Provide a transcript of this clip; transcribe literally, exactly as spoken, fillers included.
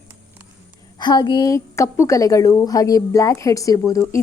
ಹಾಗೆ ಕಪ್ಪು ಕಲೆಗಳು, ಹಾಗೆ ಬ್ಲ್ಯಾಕ್ ಹೆಡ್ಸ್ ಇರ್ಬೋದು.